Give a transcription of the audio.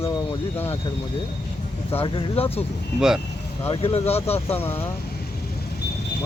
मध्ये गंगाखेडमध्ये तारखेला जात होतो. तारखेला जात असताना.